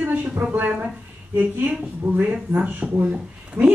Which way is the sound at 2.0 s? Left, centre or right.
Right.